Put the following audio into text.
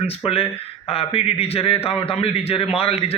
Principal, PT teacher, Tamil teacher, moral teacher.